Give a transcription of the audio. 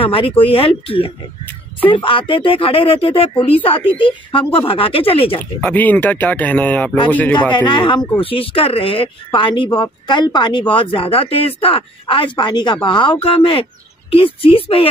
हमारी कोई हेल्प किया है। सिर्फ आते थे, खड़े रहते थे, पुलिस आती थी, हमको भगा के चले जाते थे। अभी इनका क्या कहना है आप लोगों से जो बात कहना है, हम कोशिश कर रहे हैं। पानी बहुत, कल पानी बहुत ज्यादा तेज था, आज पानी का बहाव कम है। किस चीज पे ये?